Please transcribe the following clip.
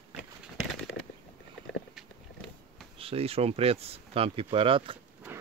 Și și un preț cam pipărat.